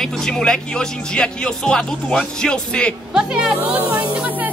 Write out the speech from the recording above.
De moleque hoje em dia que eu sou adulto antes de eu ser. Você é adulto antes de você.